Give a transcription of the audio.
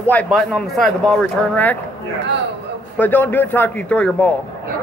White button on the side of the ball return rack. Yeah. Oh, okay. But don't do it till after you throw your ball.